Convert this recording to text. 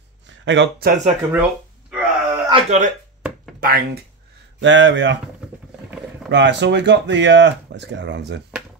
Hang on, 10-second rule. I got it. Bang. There we are. Right, so we got the, let's get our hands in.